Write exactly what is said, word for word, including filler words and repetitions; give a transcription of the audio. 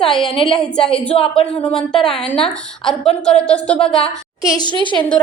साहाय्याने लिहायचा आहे, जो आपण हनुमंतरायांना अर्पण करत असतो. बघा, केशरी शेंदूर.